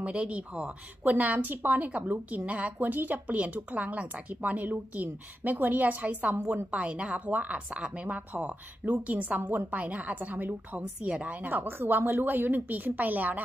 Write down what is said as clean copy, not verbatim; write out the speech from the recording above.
ไม่ได้ดีพอ ขวดน้ำที่ป้อนให้กับลูกกินนะคะ ควรที่จะเปลี่ยนทุกครั้งหลังจากที่ป้อนให้ลูกกิน ไม่ควรที่จะใช้ซ้ำวนไปนะคะ เพราะว่าอาจสะอาดไม่มากพอ ลูกกินซ้ำวนไปนะคะ อาจจะทำให้ลูกท้องเสียได้นะตอบก็คือว่าเมื่อลูกอายุ 1 ปีขึ้นไปแล้วนะคะ